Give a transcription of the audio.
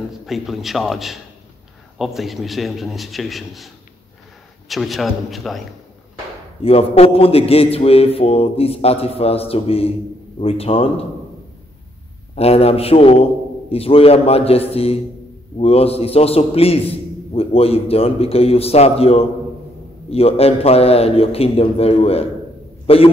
People in charge of these museums and institutions to return them today. You have opened the gateway for these artifacts to be returned, and I'm sure His Royal Majesty is also pleased with what you've done, because you've served your empire and your kingdom very well. But you